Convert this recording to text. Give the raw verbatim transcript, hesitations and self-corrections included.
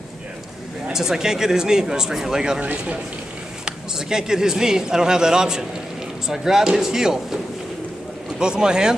And since I can't get his knee, go ahead and straighten your leg out underneath me. Since I can't get his knee, I don't have that option. So I grab his heel with both of my hands.